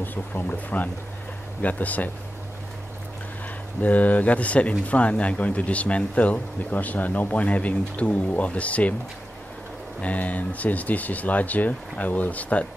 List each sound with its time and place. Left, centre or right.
0.0 s speech: left
3.8 s speech: left
10.0 s speech: left